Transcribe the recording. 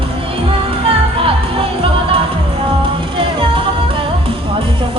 자, 뒤로 돌아가자. 이제 올라가 볼까요? 와주셔서.